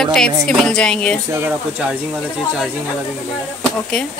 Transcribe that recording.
Types के मिल जाएंगे। उससे अगर आपको चार्जिंग वाला चाहिए, चार्जिंग वाला भी मिलेगा। ओके।